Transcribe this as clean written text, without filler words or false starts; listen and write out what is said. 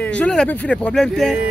Jolie aza mpe fille de problème te.